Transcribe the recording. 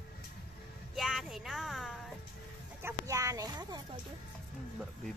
Da thì nó chóc da này hết ha cô chú. Bị.